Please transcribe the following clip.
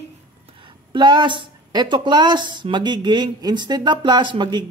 Plus, eto class, magiging, instead na plus, magiging